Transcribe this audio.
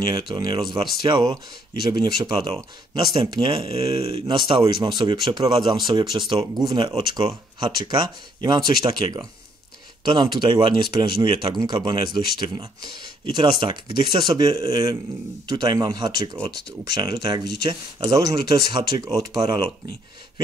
To nie rozwarstwiało i żeby nie przepadało. Następnie na stałe już mam sobie, przeprowadzam sobie przez to główne oczko haczyka i mam coś takiego. To nam tutaj ładnie sprężynuje ta gumka, bo ona jest dość sztywna. I teraz tak, gdy chcę sobie, tutaj mam haczyk od uprzęży, tak jak widzicie, a załóżmy, że to jest haczyk od paralotni.